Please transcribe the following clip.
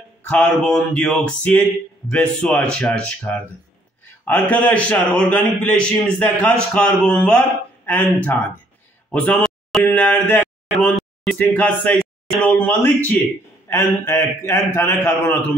Karbondioksit ve su açığa çıkardık. Arkadaşlar organik bileşiğimizde kaç karbon var? N tane. O zaman ürünlerde karbondioksitin katsayısı olmalı ki N tane karbon atomu.